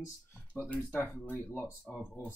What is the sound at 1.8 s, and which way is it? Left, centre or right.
Speech, centre.